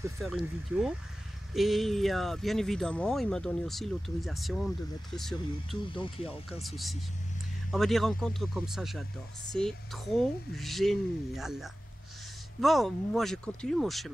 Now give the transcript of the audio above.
Peux faire une vidéo. Et bien évidemment, il m'a donné aussi l'autorisation de mettre sur YouTube, donc il n'y a aucun souci. On va des rencontres comme ça, j'adore. C'est trop génial. Bon, moi je continue mon chemin.